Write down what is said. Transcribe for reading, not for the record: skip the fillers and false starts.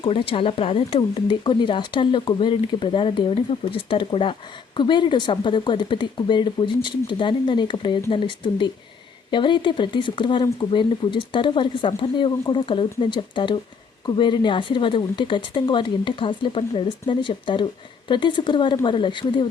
కూడా చాలా ప్రాధాన్యత ఉంటుంది. కొన్ని రాష్ట్రాల్లో కుబేరునికి ప్రధాన దేవునిగా పూజిస్తారు కూడా. కుబేరుడు సంపదకు అధిపతి. కుబేరుడు పూజించడం ప్రధానంగా అనేక ప్రయోజనాలు ఇస్తుంది. ఎవరైతే ప్రతి శుక్రవారం కుబేరుని పూజిస్తారో వారికి సంపన్న యోగం కూడా కలుగుతుందని చెప్తారు. కుబేరుని ఆశీర్వాదం ఉంటే ఖచ్చితంగా వారి ఇంట కాసుల పంట నడుస్తుందని చెప్తారు. ప్రతి శుక్రవారం వారు లక్ష్మీదేవి.